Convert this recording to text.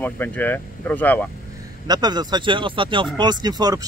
Będzie drożała. Na pewno, słuchajcie, ostatnio w polskim Forbes.